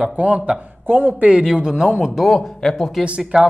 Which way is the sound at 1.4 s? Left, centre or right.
Centre.